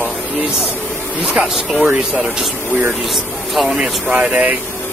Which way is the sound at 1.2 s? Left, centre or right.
Centre.